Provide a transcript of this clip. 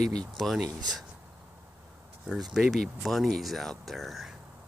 Baby bunnies. There's baby bunnies out there.